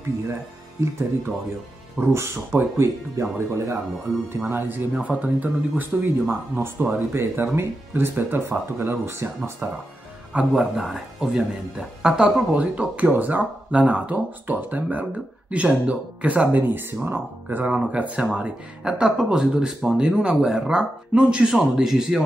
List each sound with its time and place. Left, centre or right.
0.3 s speech: right
4.9 s speech: centre
7.1 s speech: right
10.3 s speech: centre